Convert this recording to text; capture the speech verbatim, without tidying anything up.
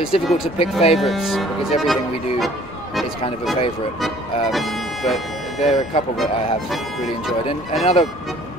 It's difficult to pick favourites because everything we do is kind of a favourite, um, but there are a couple that I have really enjoyed. And another.